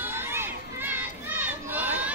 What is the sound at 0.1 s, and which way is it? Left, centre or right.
Crowd, centre.